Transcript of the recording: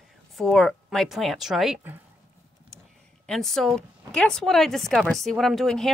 for my plants, right? And so guess what I discovered? See what I'm doing here?